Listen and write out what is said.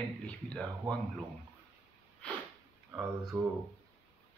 Endlich wieder Huanglong. Also.